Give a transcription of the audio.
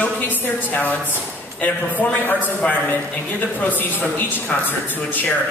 Showcase their talents in a performing arts environment and give the proceeds from each concert to a charity.